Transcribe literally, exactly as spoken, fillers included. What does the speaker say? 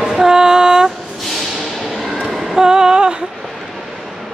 Ah. Ah.